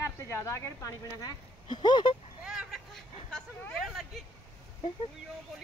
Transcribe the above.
گھر تے زیادہ آ کے پانی پینا ہے۔